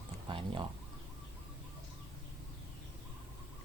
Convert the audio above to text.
ตรงปลายนี้ออก